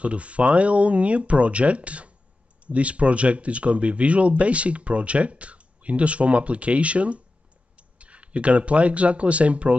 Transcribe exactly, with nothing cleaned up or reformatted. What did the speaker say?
Go to File, New Project. This project is going to be Visual Basic project, Windows Form application. You can apply exactly the same process.